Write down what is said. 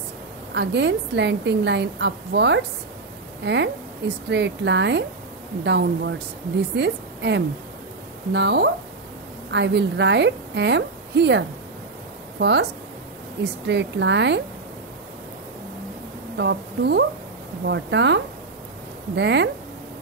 Again slanting line upwards and straight line downwards. This is M. Now I will write M here. First straight line top to bottom, then